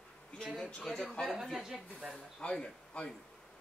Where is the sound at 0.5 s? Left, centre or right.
Centre.